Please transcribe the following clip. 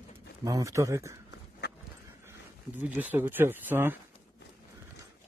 Mamy wtorek, 20 czerwca.